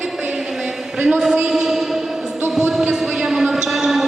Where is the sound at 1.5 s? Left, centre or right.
Centre.